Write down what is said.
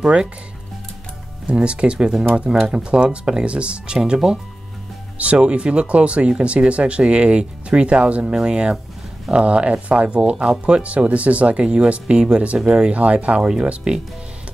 Brick. In this case, we have the North American plugs, but I guess it's changeable. So if you look closely, you can see this is actually a 3000 milliamp at 5 volt output. So this is like a USB, but it's a very high power USB.